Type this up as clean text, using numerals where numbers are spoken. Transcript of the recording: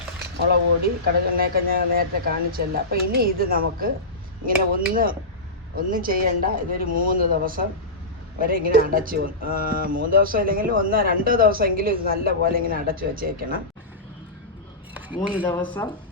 മുളക് പൊടി, കടുകെണ്ണയൊക്കെ ഞാൻ നേരത്തെ കാണിച്ചല്ലോ. അപ്പോൾ ഇനി ഇത് നമുക്ക് ഇങ്ങനെ ഒന്നും ചെയ്യണ്ട. ഇതൊരു 3 ദിവസം വരെ ഇങ്ങനെ അടച്ച്, 3 ദിവസം ഇല്ലെങ്കിൽ 1-2 ദിവസമെങ്കിലും ഇത് നല്ല പോലെ ഇങ്ങനെ അടച്ച് വെച്ചേക്കണം. 3 ദിവസം.